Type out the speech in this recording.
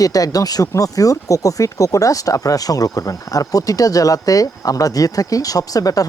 এটা একদম শুকনো pure cocopeat coco dust আপনারা সংগ্রহ করবেন। আর প্রতিটা জেলাতে আমরা দিয়ে থাকি। সবচেয়ে বেটার।